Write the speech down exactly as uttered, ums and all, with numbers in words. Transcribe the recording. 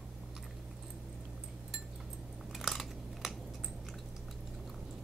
(no speech)